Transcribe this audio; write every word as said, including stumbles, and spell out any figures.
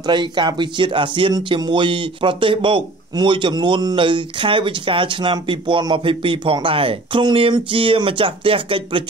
ត្រីការពារជាតិអាស៊ានជាមួយប្រទេសបូកមួយចំនួននៅខែវិច្ឆិកាឆ្នាំពីរពាន់ម្ភៃពីរផងដែរ។ ក្នុងនាមជាម្ចាស់ផ្ទះកិច្ចប្រជុំ។